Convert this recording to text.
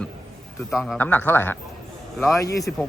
ถูกต้องครับ น้ำหนักเท่าไหร่ฮะ 126